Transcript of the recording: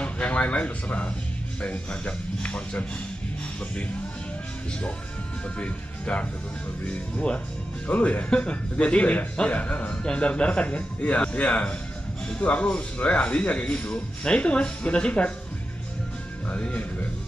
Yang lain-lain terserah. Yang ngajak konsep lebih disco, lebih dark gitu, lebih. Gua. Oh, lu ya? Dia juga ya? Hah? Iya. Yang dark-darkan kan? Iya. Itu aku sebenarnya ahlinya kayak gitu. Nah itu, Mas, kita sikat. Ahlinya juga.